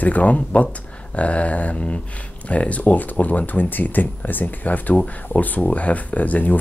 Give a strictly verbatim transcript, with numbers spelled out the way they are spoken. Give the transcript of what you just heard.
Telegram, but um, uh, is old, old one twenty ten. I think you have to also have uh, the new.